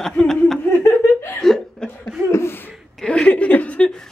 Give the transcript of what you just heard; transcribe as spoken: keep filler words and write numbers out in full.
Okay, wait.